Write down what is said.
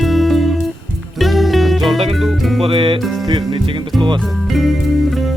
জলটা কিন্তু উপরে স্থির, নিচে কিন্তু ফ্লো আছে।